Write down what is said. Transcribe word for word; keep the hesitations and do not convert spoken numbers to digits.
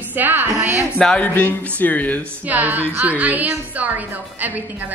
Sad, I am sorry. Now you're being serious. Yeah, now you're being serious. I, I am sorry though for everything I've